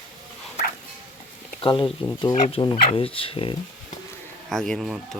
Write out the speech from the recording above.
কালের কিন্তু ওজন হয়েছে আগের মতো।